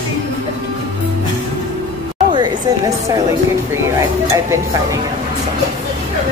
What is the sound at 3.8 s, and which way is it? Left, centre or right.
Speech, centre.